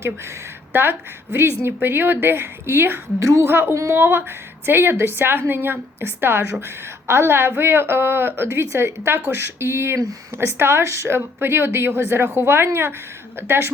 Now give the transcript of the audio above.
Так, в різні періоди. І друга умова — це є досягнення стажу. Але ви дивіться, також і стаж, періоди його зарахування теж.